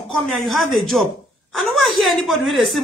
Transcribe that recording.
Come here, you have a job. I no wan hear anybody wey dey say.